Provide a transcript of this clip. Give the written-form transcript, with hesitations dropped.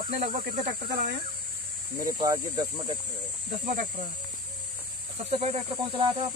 आपने लगभग कितने ट्रैक्टर चलाए हैं? मेरे पास ये 10वां ट्रैक्टर है। 10वां ट्रैक्टर है। सबसे पहले ट्रैक्टर कौन चलाया था?